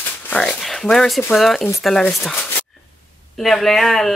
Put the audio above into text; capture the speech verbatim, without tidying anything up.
Alright, voy a ver si puedo instalar esto. Le hablé al